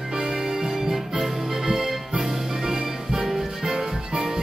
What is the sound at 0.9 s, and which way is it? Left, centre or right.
Music, centre.